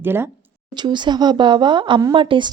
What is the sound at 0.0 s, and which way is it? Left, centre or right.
Speech, right.